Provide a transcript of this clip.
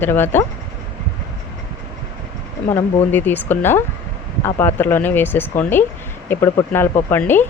తర్వాత మనం బూందీ తీసుకున్న ఆ పాత్రలోనే వేసేసుకోండి. ఇప్పుడు పుట్నాల పప్పు అండి.